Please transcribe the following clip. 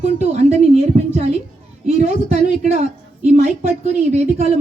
అందరినీ నేర్పించాలి. ఈ రోజు తను ఇక్కడ ఈ మైక్ పట్టుకుని ఈ వేదికలో.